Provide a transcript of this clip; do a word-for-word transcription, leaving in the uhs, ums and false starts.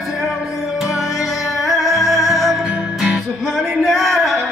Tell you I am. So honey, now.